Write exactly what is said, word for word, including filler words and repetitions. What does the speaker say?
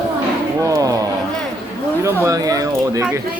우와, 이런 모양이에요. 어, 네 개.